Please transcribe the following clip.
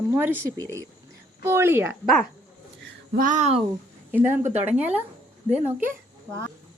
മൊരിശ് പീരയും പൊളിയാ. ബാ വാവ്, എന്താ നമുക്ക് തുടങ്ങിയാലോ? ഇതേ നോക്കിയേ. വാ.